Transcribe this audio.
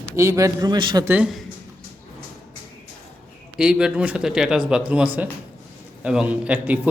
এই বেডরুমের সাথে একটি অ্যাটাচ বাথরুম আছে এবং একটি।